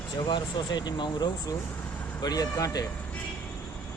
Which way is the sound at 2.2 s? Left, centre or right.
Left.